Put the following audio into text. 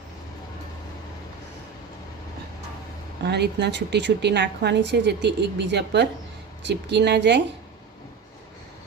આ રીતના છૂટી છૂટી નાખવાની છે, જેથી એકબીજા પર ચીપકી ના જાય.